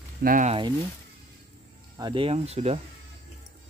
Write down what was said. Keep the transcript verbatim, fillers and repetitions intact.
Nah, ini ada yang sudah.